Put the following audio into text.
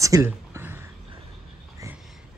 Sil.